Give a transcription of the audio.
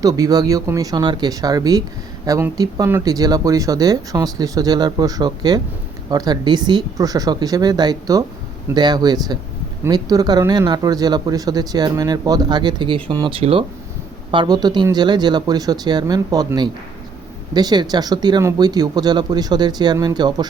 বিভাগীয় কমিশনারকে সার্বিক এবং 53টি জেলা পরিষদে সংশ্লিষ্ট জেলার প্রশাসককে অর্থাৎ ডিসি প্রশাসক হিসেবে দায়িত্ব দেয়া হয়েছে। মৃত্যুর কারণে নাটোর জেলা পরিষদের চেয়ারম্যানের পদ আগে থেকেই শূন্য ছিল। পার্বত্য 3 জেলায় জেলা পরিষদ চেয়ারম্যান পদ নেই। দেশের 493টি উপজেলা পরিষদের চেয়ারম্যানকে অপসারণ।